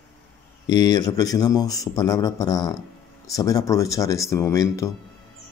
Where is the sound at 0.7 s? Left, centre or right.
Centre.